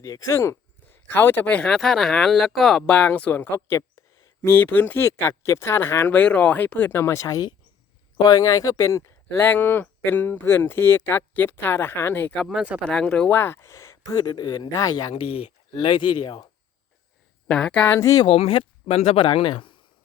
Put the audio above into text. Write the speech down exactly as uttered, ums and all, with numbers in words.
อีกซึ่งเขาจะไปหาธาตุอาหารแล้วก็บางส่วนเขาเก็บ มีพื้นที่กักเก็บธาตุอาหารไว้รอให้พืชนำมาใช้ ก็ยังไงคือเป็นแหล่งเป็นพื้นที่กักเก็บธาตุอาหารให้กับมันสำปะหลังหรือว่าพืชอื่นๆได้อย่างดีเลยทีเดียว นะการที่ผมเฮ็ดมันสำปะหลังเนี่ย